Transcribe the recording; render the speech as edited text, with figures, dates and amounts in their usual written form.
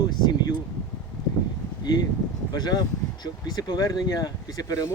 Сім'ю. І бажав, щоб після повернення, після перемоги.